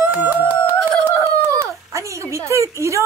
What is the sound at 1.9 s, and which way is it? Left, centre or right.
A woman's voice, right.